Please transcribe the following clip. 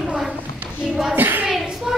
He was a great explorer.